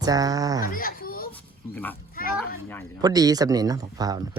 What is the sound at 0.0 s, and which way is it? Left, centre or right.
Speech, centre.